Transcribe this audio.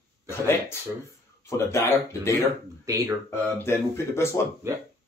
Collect for the data, then we'll pick the best one. Yeah.